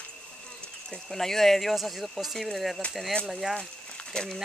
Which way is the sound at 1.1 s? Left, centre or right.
Centre.